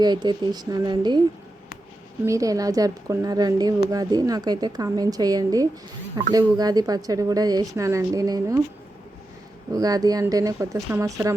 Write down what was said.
అయితే తీసినానండి. మీరు ఎలా జరుపుకున్నారండి ఉగాది? నాకైతే కామెంట్ చేయండి. అట్లే ఉగాది పచ్చడి కూడా చేసినానండి నేను. ఉగాది అంటేనే కొత్త సంవత్సరం.